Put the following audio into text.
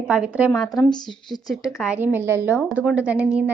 പവിത്രയെ മാത്രം ശിക്ഷിച്ചിട്ട് കാര്യമില്ലല്ലോ. അതുകൊണ്ട് തന്നെ നീ.